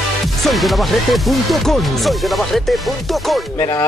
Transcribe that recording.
Soydenavarrete.com. Soydenavarrete.com.